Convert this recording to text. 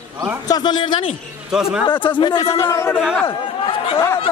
चस्मा लिएर जाने? चस्मा। चस्मा लिएर जानु।